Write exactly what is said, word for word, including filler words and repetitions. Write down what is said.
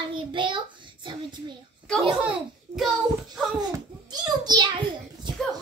Out here, Bill. Savage Bill. Go home. Go home. You get out of here. Go.